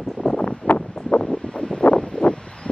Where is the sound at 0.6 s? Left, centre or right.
Left.